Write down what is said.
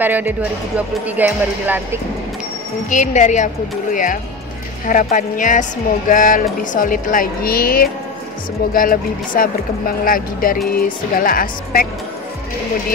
Periode 2023 yang baru dilantik? Mungkin dari aku dulu ya. Harapannya semoga lebih solid lagi, semoga lebih bisa berkembang lagi dari segala aspek. Kemudian